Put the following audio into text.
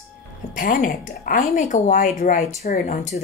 Panicked, I make a wide right turn onto